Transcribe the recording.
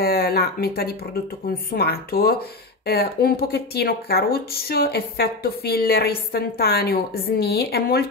La metà di prodotto consumato, un pochettino caruccio, effetto filler istantaneo SNI, è molto.